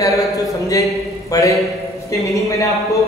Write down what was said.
प्यारे बच्चों समझे, पढ़े, इसके मीनिंग मैंने आपको।